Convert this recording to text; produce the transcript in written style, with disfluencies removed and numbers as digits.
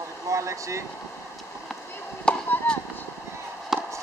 Διπλό, Αλέξη. Φύγουν οι παπαράτσι.